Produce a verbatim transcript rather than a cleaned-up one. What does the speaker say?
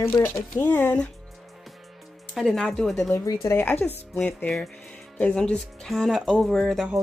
Remember, again, I did not do a delivery today. I just went there because I'm just kind of over the whole